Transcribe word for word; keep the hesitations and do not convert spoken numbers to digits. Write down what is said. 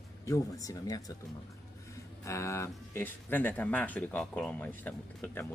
Jó van szívem, játszhatunk ma már. Uh, és rendeltem második alkalommal is Temu.